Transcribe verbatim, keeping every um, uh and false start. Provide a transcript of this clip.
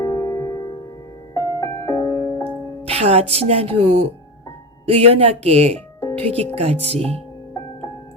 다 지난 후 의연하게 되기까지.